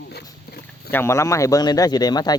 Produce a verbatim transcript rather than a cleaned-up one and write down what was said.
จ้างหมอลำมาให้เบิ่งในเด้อสิได้มาถ่าย